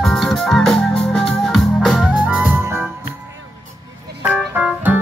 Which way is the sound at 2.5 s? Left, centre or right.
Right.